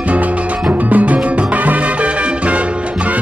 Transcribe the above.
(no speech)